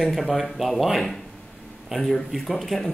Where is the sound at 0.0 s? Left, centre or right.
Centre.